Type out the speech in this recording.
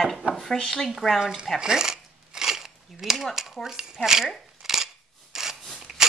Freshly ground pepper. You really want coarse pepper.